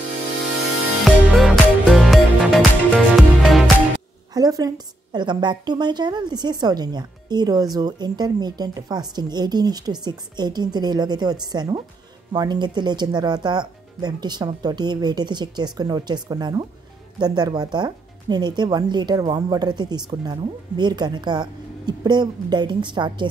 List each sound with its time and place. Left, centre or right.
1.0 s music: centre
4.3 s a woman's voice: centre